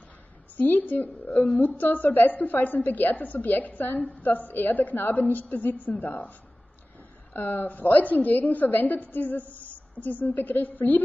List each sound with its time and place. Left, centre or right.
0.6 s a woman's voice: left
7.3 s a woman's voice: left